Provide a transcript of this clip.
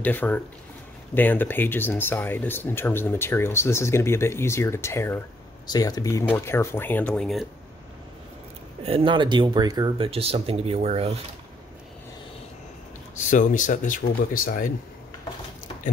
Different than the pages inside in terms of the material. So this is going to be a bit easier to tear. So you have to be more careful handling it. And not a deal breaker, but just something to be aware of. So let me set this rulebook aside. And